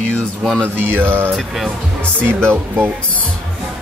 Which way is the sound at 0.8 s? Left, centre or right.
Right.